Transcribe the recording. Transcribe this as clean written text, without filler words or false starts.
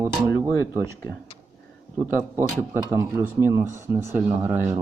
От нульової точки. Тут похибка там плюс-мінус не сильно грає роль.